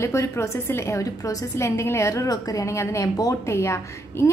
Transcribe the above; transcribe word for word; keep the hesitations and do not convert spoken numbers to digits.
ഇപ്പോൾ ഒരു പ്രോസസ്സിൽ ഒരു പ്രോസസ്സിൽ എന്തെങ്കിലും എറർ ഒക്കറിയാണെങ്കിൽ അതിനെ എബോട്ട് ചെയ്യുക. ഇങ്ങനെ.